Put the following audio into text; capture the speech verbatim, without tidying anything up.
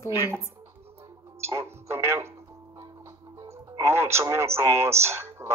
Spuneți. Mulțumim, mulțumim frumos.